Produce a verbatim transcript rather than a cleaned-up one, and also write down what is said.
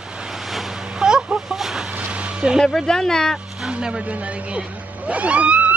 Oh. You've never done that. I'm never doing that again.